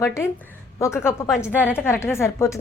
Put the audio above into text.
కాబట్టి ఒక కప్పు పంచదార అయితే కరెక్ట్గా సరిపోతుంది.